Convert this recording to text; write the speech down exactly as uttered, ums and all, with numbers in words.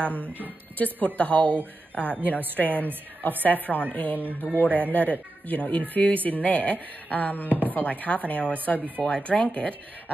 Um, just put the whole, uh, you know, strands of saffron in the water and let it, you know, infuse in there um, for like half an hour or so before I drank it.